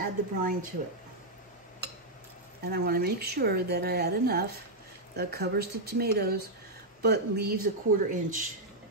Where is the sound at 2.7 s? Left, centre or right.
Right.